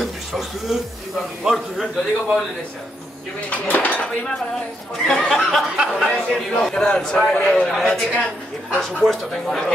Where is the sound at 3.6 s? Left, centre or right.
Left.